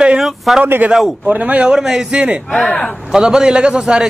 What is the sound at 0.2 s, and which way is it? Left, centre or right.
Speech, centre.